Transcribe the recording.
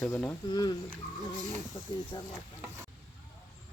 হবে না? হুম, মাংস 3-4 বার।